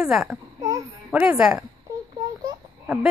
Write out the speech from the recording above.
Is that? What is that? A